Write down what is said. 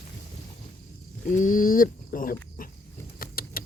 อืดครับ